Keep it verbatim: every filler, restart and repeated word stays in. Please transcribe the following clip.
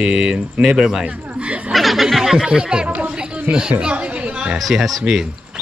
Never mind. Yeah, si Hasmin.